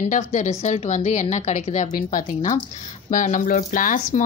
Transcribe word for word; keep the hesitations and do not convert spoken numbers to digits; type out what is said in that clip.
End of the result வந்து என்ன கிடைக்குது அப்படின்னு பார்த்தீங்கன்னா, நம்மளோட பிளாஸ்மா.